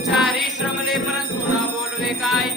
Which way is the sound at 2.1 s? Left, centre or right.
Centre.